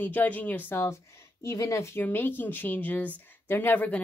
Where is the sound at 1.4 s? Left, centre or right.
Left.